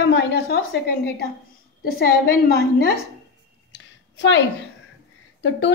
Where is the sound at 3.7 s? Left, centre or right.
Left.